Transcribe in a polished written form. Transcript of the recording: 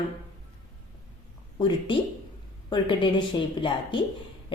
ഉരുട്ടി കൊഴുക്കട്ടയുടെ ഷേപ്പിലാക്കി.